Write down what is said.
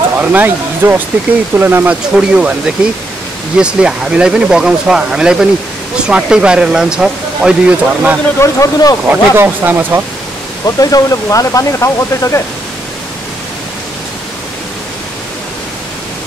झरना हिजो अस्तिकै तुलनामा छोडियो भनेदेखि यसले हामीलाई पनि बगाउँछ, हामीलाई पनि स्वाट्टै पारेर लान्छ। अहिले यो झरना घटेको अवस्थामा छ। खोज्दैछ उसले, उहाँले बाँधेको ठाउँ खोज्दैछ के।